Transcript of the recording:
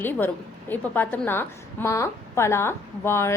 வரும். இப்போ பார்த்தோம்னா மா, பலா, வாழை.